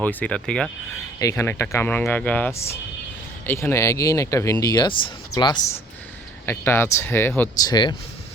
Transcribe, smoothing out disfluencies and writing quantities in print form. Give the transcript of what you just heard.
হয়েছে এটা থেকে। এইখানে একটা কামরাঙ্গা গাছ, এইখানে অ্যাগেইন একটা ভেন্ডি গাছ, প্লাস একটা আছে হচ্ছে।